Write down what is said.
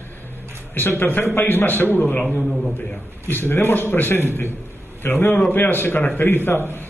Es el tercer país más seguro de la Unión Europea. Y si tenemos presente que la Unión Europea se caracteriza